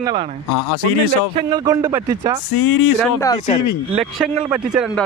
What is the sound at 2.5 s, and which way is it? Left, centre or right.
Speech, left.